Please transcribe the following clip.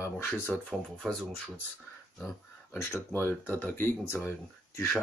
Man Schiss hat vom Verfassungsschutz, ne? Anstatt mal da dagegen zu halten. Die